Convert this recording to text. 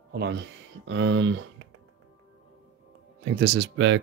Hold on. I think this is back.